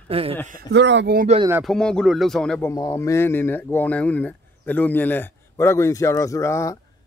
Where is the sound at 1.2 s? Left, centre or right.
Right.